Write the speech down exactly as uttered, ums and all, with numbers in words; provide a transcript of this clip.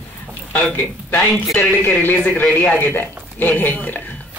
Okay, thank you. ಎರಡಕ್ಕೆ release ready ಆಗಿದೆ, ಏನ್ ಹೇಳ್ತೀರಾ?